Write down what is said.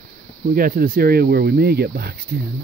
We got to this area where we may get boxed in.